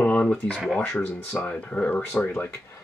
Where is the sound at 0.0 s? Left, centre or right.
Centre.